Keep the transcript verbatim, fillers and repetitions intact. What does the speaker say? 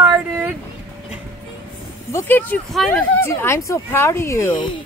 Dude. Look at you climbing. Dude, I'm so proud of you.